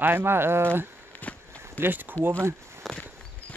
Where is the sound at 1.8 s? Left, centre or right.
Right.